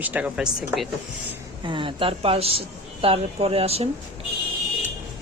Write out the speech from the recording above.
টাকা প্রাইস থাকবে। হ্যাঁ, তারপরে আসেন।